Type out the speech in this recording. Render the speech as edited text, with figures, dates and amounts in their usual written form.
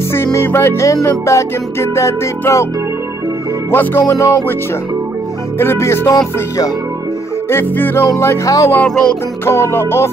See me right in the back and get that deep throat. What's going on with you? It'll be a storm for you. If you don't like how I roll, then call her off.